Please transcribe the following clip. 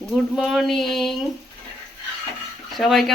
Good morning সবাই।